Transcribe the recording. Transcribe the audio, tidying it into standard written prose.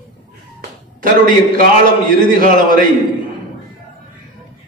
தன்னுடைய காலம் இறுதி காலம் வரை.